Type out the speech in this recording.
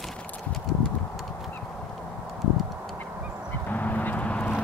(no speech)